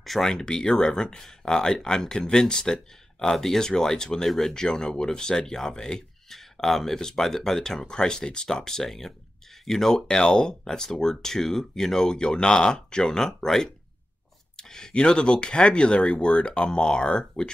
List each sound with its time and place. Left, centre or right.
0.0 s speech: centre
0.3 s speech: centre
4.3 s speech: centre
4.6 s speech: centre